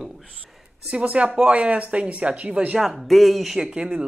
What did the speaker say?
Se você apoia esta iniciativa, já deixe aquele